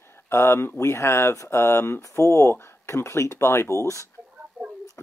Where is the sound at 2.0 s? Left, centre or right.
Left.